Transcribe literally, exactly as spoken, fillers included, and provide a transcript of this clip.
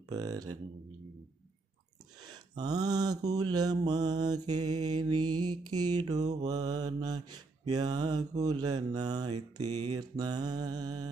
പരൻ. ആകുലമാകെ നീക്കിടുവാനായി വ്യാകുലനായി തീർന്ന.